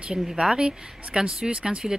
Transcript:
Vivari. Ist ganz süß, ganz viele